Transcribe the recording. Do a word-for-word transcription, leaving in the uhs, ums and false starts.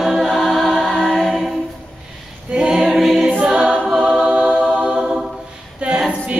Life. There is a hope that's